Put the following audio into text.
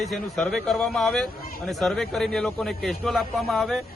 છે એનું સર્વે કરવામાં આવે અને સર્વે કરીને એ લોકોને કેશડોલ આપવામાં આવે.